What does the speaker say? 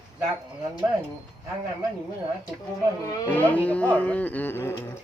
ดักมันมาทางนั้นมานี่มันหาตุกกูมานี่กูมานี่ก็พอแล้ว อืมอืมอืมอืม